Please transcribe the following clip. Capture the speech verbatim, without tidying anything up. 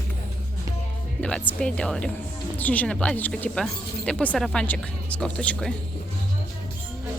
двадцять п'ять доларів. Точніше, не платічко, типу, типу сарафанчик з кофточкою.